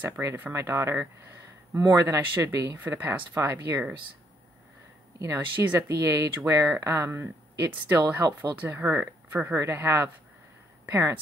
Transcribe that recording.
Separated from my daughter more than I should be for the past 5 years. You know, she's at the age where it's still helpful for her to have parents.